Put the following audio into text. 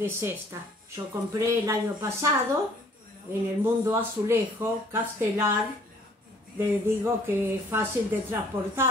Es esta. Yo compré el año pasado en el Mundo Azulejo, Castelar. Le digo que es fácil de transportar.